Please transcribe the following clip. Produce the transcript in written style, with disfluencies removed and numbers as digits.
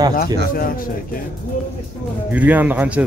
Naqd Yaxshi aka. Yurgani qancha?